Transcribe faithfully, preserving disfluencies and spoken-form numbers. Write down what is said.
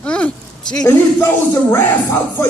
Mm, And he throws the raft out for